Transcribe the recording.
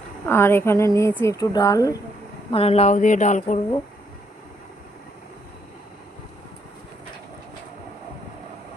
আর এখানে নিয়েছি একটু ডাল, মানে লাউ দিয়ে ডাল করব।